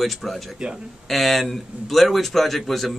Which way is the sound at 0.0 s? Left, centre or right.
Centre.